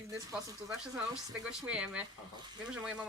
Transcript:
Dziwny sposób, to zawsze z mamą się z tego śmiejemy. Wiem, że moja mama